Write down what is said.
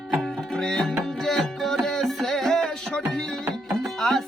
প্রেম যে করেছে সঠিক।